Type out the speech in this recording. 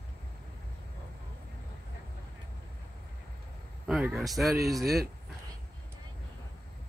Alright guys, that is it.